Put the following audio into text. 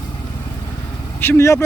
Şimdi yaprak